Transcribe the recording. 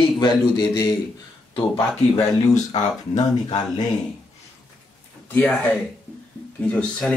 एक वैल्यू दे दे तो बाकी वैल्यूज आप न निकाल लें। दिया है कि जो सेलिंग।